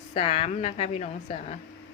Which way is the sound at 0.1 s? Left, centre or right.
Left.